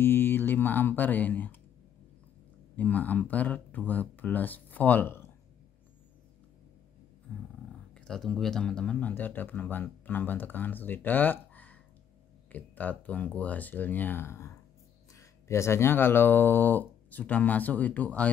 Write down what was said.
5 ampere ya ini. 5 ampere 12 volt. Nah, kita tunggu ya teman-teman, nanti ada penambahan tegangan atau tidak. Kita tunggu hasilnya. Biasanya kalau sudah masuk itu air.